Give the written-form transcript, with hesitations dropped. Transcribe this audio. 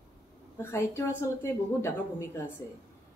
সাহিত্যৰ আচলতে বহুত ডাঙৰ ভূমিকা আছে।